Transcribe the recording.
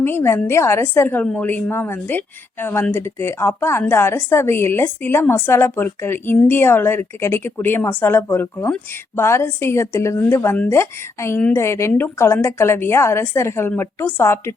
வந்து அரசர்கள் மூலிமா வந்து வந்துடுக்கு. அப்போ அந்த அரசவையில் சில மசாலா பொருட்கள், இந்தியாவில் இருக்க கிடைக்கக்கூடிய மசாலா பொருட்களும் பாரசீகத்திலிருந்து வந்த இந்த ரெண்டும் கலந்த கலவையாக அரசர்கள் மட்டும் சாப்பிட்டுட்டு.